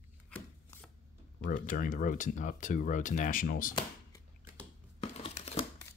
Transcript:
During the road to, up to Road to Nationals.